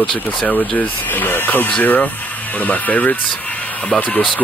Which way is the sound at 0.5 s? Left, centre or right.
Left.